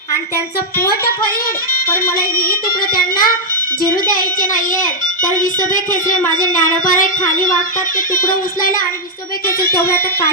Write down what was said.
आणि त्यांचं पोट भरील, पण मला हे तुकडं त्यांना जिरू द्यायचे नाहीये. तर विसोबे खेचरे माझे ज्ञानोबाराय खाली वागतात ते तुकडं उचलायला आणि विसोबे खेचरे तेवढ्या.